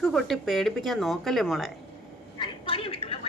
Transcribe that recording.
കൊട്ടി പേടിപ്പിക്കാൻ നോക്കല്ലേ മോളെ. പണിയും കിട്ടൂല.